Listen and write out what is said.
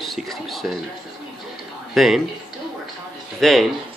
60%. Then